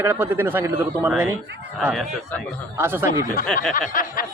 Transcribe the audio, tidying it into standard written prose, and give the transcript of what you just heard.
वेगळ्या पद्धतीने सांगितलं होतं का तुम्हाला त्यांनी? नाही, असंच सांगितलं. असं सांगितलं.